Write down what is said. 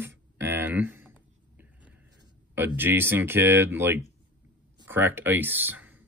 And a Jason Kidd, like, cracked ice.